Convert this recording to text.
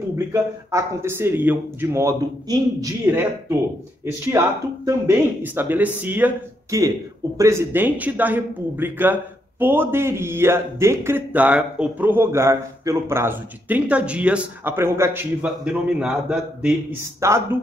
República aconteceriam de modo indireto. Este ato também estabelecia que o presidente da República poderia decretar ou prorrogar pelo prazo de 30 dias a prerrogativa denominada de estado